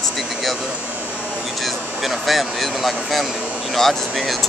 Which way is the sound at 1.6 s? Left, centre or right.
Centre.